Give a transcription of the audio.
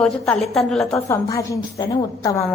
రోజు తల్లిదండ్రులతో సంభాషించితేనే ఉత్తమము.